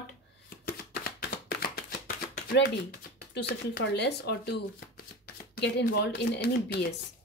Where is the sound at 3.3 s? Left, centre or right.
Left.